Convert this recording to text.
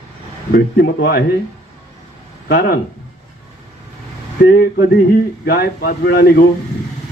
व्यक्तिमत्व आहे, कारण ते कधीही गाय 5 वेळा निघो.